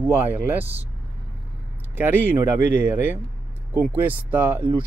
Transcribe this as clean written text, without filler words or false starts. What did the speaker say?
Wireless, carino da vedere, con questa